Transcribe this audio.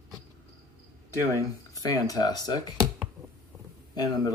Doing fantastic. In the middle.